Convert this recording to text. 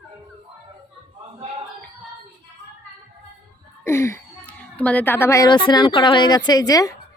তোমাদের দাদা ভাইয়েরও স্নান করা হয়ে গেছে। এই যে।